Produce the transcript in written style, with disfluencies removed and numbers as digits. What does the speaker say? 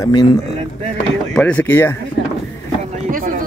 También parece que ya.